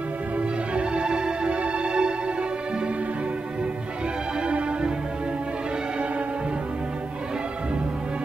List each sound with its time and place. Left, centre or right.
0.4 s music: right
4.5 s music: right